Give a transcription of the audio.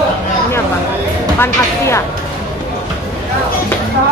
Ini apa? Pan Asia.